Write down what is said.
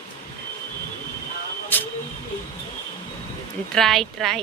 Try try.